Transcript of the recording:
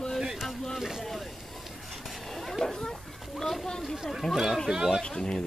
I love that. I haven't actually watched any of